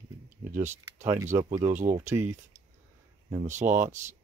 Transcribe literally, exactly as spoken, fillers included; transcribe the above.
It just tightens up with those little teeth in the slots.